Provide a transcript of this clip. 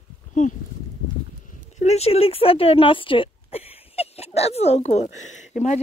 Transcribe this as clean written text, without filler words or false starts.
She licks at her nostril. That's so cool. Imagine.